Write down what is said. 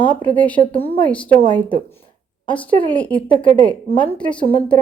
ಆ ಪ್ರದೇಶ ತುಂಬ ಇಷ್ಟವಾಯಿತು. ಅಷ್ಟರಲ್ಲಿ ಇತ್ತ ಕಡೆ ಮಂತ್ರಿ ಸುಮಂತ್ರ.